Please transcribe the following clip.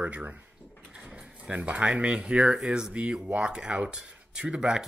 Room. Then behind me here is the walkout to the backyard.